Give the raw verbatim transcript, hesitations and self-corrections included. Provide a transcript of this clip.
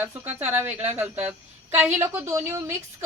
सुका चारा वेगळा घालतात. काही लोक दोन्ही मिक्स.